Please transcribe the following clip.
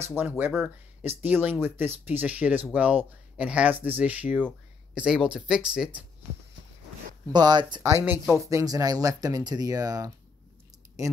One, whoever is dealing with this piece of shit as well and has this issue is able to fix it. But I made both things and I left them into the in